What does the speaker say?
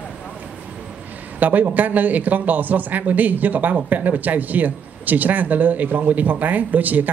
ដើម្បីបង្កើតនៅអេក្រង់ដ៏ស្រស់ស្អាតមួយនេះយើងក៏បានបំពាក់នៅបច្ចេកវិទ្យាជាច្រើននៅលើអេក្រង់មួយនេះផងដែរដូចជា។